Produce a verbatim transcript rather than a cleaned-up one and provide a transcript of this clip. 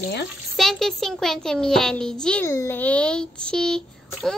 cento e cinquenta mililitros de leite, um